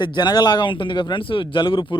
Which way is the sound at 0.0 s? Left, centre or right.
Left.